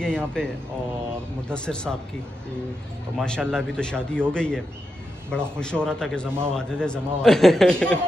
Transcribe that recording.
है यहाँ पे और मुदस्सिर साहब की। तो माशाल्लाह अभी तो शादी हो गई है। बड़ा खुश हो रहा था कि ज़मा वादे दे, ज़मा वादे।